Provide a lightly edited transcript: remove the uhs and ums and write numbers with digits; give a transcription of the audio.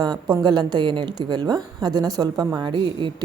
ಪೊಂಗಲ್ ಅಂತ ಏನು ಹೇಳ್ತೀವಲ್ವ, ಅದನ್ನು ಸ್ವಲ್ಪ ಮಾಡಿ.